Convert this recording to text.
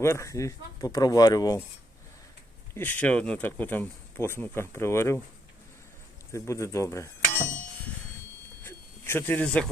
Вверх і попроварював. І ще одну таку там посмика приварив. Це буде добре. Чотири.